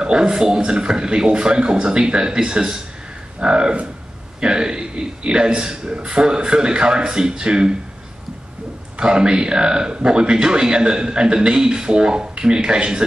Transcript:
All forms and practically all phone calls. I think that this has, it adds further currency to, pardon me, what we've been doing and the need for communications.